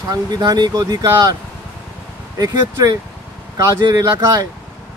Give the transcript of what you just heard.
সাংবিধানিক অধিকার। এক্ষেত্রে কাজের এলাকায়।